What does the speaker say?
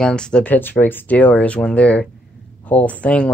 Against the Pittsburgh Steelers when their whole thing.